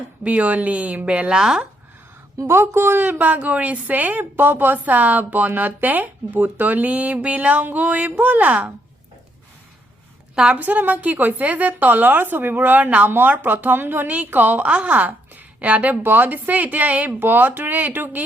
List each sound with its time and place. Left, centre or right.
0.3 s a woman's voice: right
1.4 s speech: centre
2.5 s a woman's voice: right
10.3 s a woman's voice: right